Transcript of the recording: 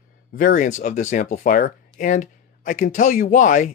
variants of this amplifier, and I can tell you why.